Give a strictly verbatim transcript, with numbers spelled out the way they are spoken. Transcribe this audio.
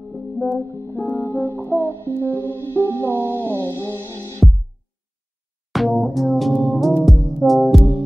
Next to the crosses, no. Don't you lose sight.